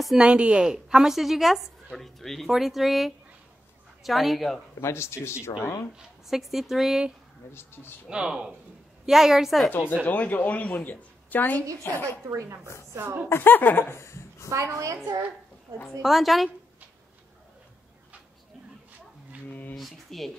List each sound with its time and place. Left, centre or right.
0.2 s a woman's voice: centre
4.7 s speech: left
5.9 s a woman's voice: centre
7.5 s a woman's voice: left
8.1 s a woman's voice: centre
9.7 s a woman's voice: left
12.3 s a woman's voice: right
13.0 s a woman's voice: right
13.3 s a woman's voice: left
14.5 s a woman's voice: right
16.0 s a woman's voice: centre
19.7 s a woman's voice: centre